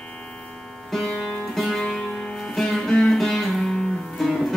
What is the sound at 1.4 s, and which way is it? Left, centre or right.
Music, centre.